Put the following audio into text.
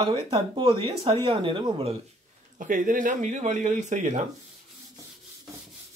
ஆகவே தற்போதைய சரியான நேரம் எவ்வளவு? ஓகே, இதனை நாம் இரு வழிகளில் செய்யலாம்.